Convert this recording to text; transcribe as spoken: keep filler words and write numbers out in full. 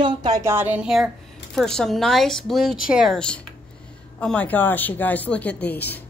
Junk I got in here for some nice blue chairs. Oh my gosh, you guys, look at these.